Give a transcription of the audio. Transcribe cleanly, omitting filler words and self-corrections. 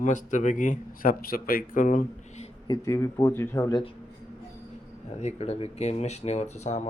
मस्तपैकी साफसफाई करून इथे बी पोती ठेवल्यात. इकडे बी मशिनीवरचं सामान.